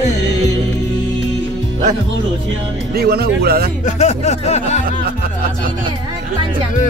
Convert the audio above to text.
来，你我那有啦，来。纪念，颁奖。